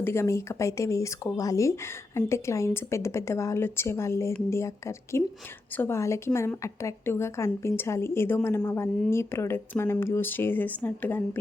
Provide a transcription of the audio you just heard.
కొద్దిగా మేకప్ అయితే వేసుకోవాలి. అంటే క్లయింట్స్ పెద్ద పెద్ద వాళ్ళు వచ్చే వాళ్ళే అండి అక్కడికి. సో వాళ్ళకి మనం అట్రాక్టివ్గా కనిపించాలి. ఏదో మనం అవన్నీ ప్రొడక్ట్స్ మనం యూస్ చేసేసినట్టుగా.